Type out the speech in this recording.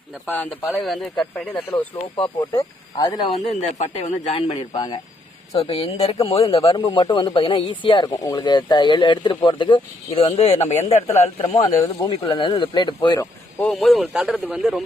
அந்த பலகை வந்து கட் பண்ணிட்டு இந்த இடத்துல ஒரு ஸ்லோப்பாக போட்டு அதில் வந்து இந்த பட்டையை வந்து ஜாயின் பண்ணியிருப்பாங்க. ஸோ இப்போ இந்த இருக்கும்போது இந்த வரம்பு மட்டும் வந்து பார்த்தீங்கன்னா ஈஸியாக இருக்கும் உங்களுக்கு எடுத்துகிட்டு போகிறதுக்கு. இது வந்து நம்ம எந்த இடத்துல அழுத்துறோமோ அந்த வந்து பூமிக்குள்ள வந்து இந்த பிளேட்டு போயிடும். போகும்போது உங்களுக்கு தள்ளுறதுக்கு வந்து ரொம்ப